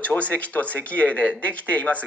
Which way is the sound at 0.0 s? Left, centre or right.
Left.